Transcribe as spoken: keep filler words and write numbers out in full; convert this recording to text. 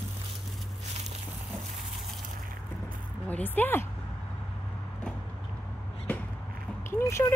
What is that? Can you show the